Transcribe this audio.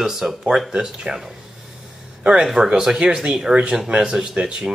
To support this channel. Alright, Virgo, so here's the urgent message that you